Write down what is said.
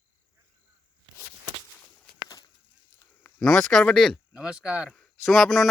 નમસ્કાર વડીલ. નમસ્કાર. શું આપનું?